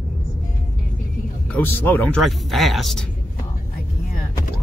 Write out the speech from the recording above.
Go slow. Don't drive fast. Well, I can't.